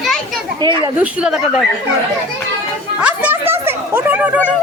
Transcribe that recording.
এই দুষ্টু দাদাটা দেখ। আস্তে আস্তে আস্তে, ওঠো ওঠো ওঠো।